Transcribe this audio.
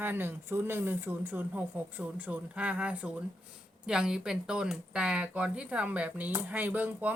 51 0110 0660 0550 อย่างนี้เป็นต้น แต่ก่อนที่ทำแบบนี้ให้เบิ่งความ